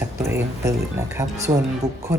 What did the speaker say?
จากตัวเองตื่นนะครับ ส่วนบุคคล